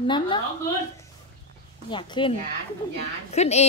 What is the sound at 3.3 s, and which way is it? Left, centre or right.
Speech, centre.